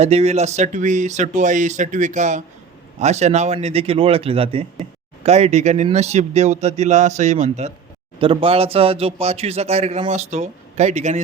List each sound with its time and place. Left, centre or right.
0.0 s a man's voice: right